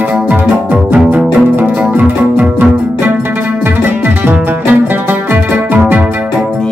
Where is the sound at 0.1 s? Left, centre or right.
Right.